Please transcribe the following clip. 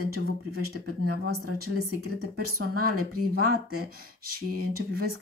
În ce vă privește pe dumneavoastră, acele secrete personale, private și în ce privesc.